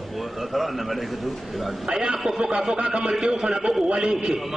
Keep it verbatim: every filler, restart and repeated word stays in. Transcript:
وذكر أن ملائكته يفعلون. A y'a ko fɔ k'a fɔ k'a ka malidenw fana b'o wale in kɛ.